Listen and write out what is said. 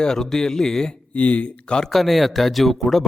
ವೃದ್ಧಿಯಲ್ಲಿ ಈ ಕಾರ್ಖಾನೆಯ ತ್ಯಾಜ್ಯವು ಕೂಡ.